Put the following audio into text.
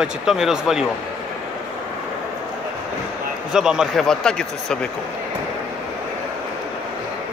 Słuchajcie, to mnie rozwaliło. Zobacz, marchewa, takie coś sobie kup.